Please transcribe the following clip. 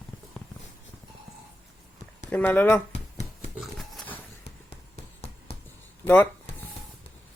ขึ้นมาเร็วๆ โดด